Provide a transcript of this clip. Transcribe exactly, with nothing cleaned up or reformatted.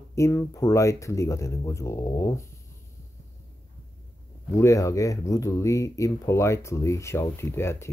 Impolitely가 되는 거죠. 무례하게 rudely, impolitely shouted at him.